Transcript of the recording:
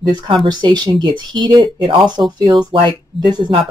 This conversation gets heated. It also feels like this is not the